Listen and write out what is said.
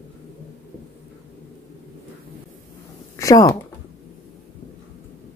赵。